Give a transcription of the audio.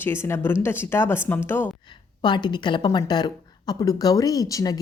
చేసిన బృంద చితాభస్మంతో వాటిని కలపమంటారు. అప్పుడు గౌరీ ఇచ్చిన.